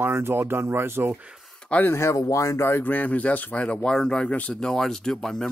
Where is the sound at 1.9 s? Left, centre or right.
Left.